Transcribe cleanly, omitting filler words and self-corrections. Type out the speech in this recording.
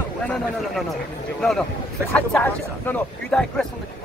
No. No. You digress from the.